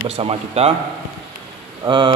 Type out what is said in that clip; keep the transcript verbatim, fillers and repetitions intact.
Bersama kita. Uh,